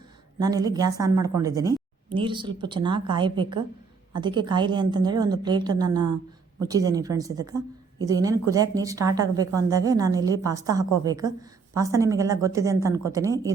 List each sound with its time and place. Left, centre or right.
0.4 s speech: centre